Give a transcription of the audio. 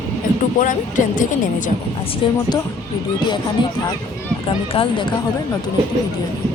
একটু পর আমি ট্রেন থেকে নেমে যাব। আজকের মতো ভিডিওটি এখানেই থাক। আগামীকাল দেখা হবে নতুন একটি ভিডিও নিয়ে।